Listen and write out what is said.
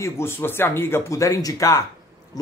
Se você, amiga, puder indicar.